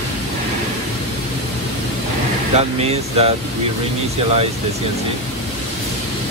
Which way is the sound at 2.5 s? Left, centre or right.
Centre.